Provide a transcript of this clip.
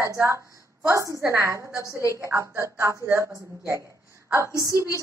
राजा first season आया था तब से लेके अब तक काफी ज्यादा पसंद किया गया है। अब इसी बीच।